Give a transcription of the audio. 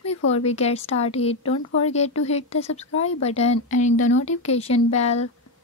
Before we get started, don't forget to hit the subscribe button and ring the notification bell.